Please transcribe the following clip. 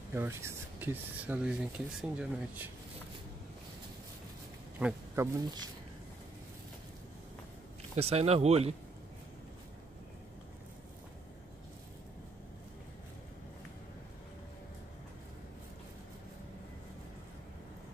Eu acho que essa luzinha aqui acende à noite. Mas fica bonitinho. Eu saí na rua ali.